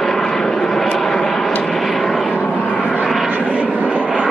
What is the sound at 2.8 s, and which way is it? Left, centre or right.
Vehicle, left.